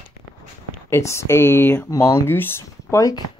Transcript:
It's a Mongoose bike.